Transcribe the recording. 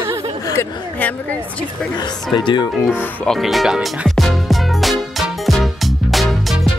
Good hamburgers, cheeseburgers. They do. Oof. Okay, you got me.